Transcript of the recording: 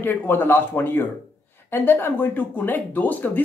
Over the last 1 year. And then I'm going to connect those.